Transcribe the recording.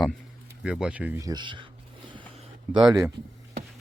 Я бачив і гірших. Далі.